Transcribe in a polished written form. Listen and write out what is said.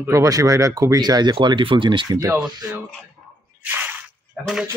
প্রবাসী ভাইরা খুবই চায় যে কোয়ালিটিফুল জিনিস কিনতে। অবশ্যই অবশ্যই। এখন।